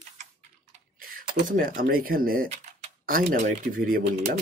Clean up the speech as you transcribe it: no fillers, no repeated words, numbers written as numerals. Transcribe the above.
প্রথমে আমরা এখানে আই নামের একটি ভেরিয়েবল নিলাম।